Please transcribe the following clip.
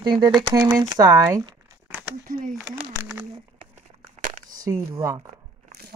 Thing that it came inside. What color is that, I wonder? Seed rock.